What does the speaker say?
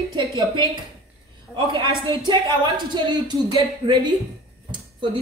Take your pink. Okay, as they take, I want to tell you to get ready.